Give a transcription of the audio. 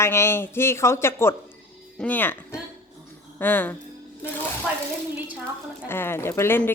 ไงที่เขาจะกด เนี่ย เออ ไม่รู้ค่อยไปเล่นพรุ่งนี้เช้าก็แล้วกัน เออเดี๋ยวไปเล่นด้วย